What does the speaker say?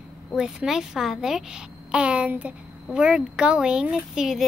With my father, and we're going through the